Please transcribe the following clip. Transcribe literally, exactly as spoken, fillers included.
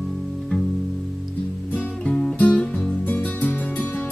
(no speech)